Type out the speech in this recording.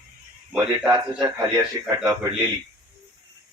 मध्ये टाचच्या खाली अशी खड्डा पडलेली.